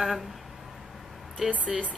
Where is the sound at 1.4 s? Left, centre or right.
Right.